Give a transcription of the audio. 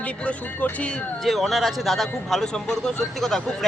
পুরো শ্যুট করছি, যে অনার আছে দাদা, খুব ভালো সম্পর্ক, সত্যি কথা খুব।